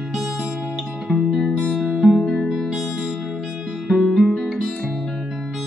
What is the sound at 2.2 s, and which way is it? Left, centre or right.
Music, centre.